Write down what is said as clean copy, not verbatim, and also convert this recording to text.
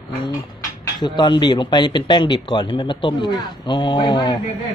คือตอนบีบลงไปนี่เป็นแป้งดิบก่อนใช่ไหมมาต้มอีกอ๋อ